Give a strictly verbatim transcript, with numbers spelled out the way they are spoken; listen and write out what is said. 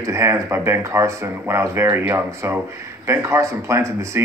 Hands by Ben Carson when I was very young. So Ben Carson planted the seed.